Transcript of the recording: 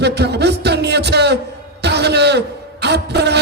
পক্ষে অবস্থান নিয়েছে, তাহলে আপনারা।